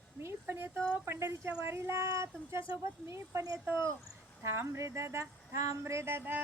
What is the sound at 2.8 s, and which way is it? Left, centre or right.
Female singing, right.